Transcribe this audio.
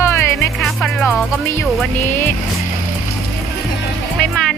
ยแม่ค้าฟันหล่อก็ไม่อยู่วันนี้ ไม่มา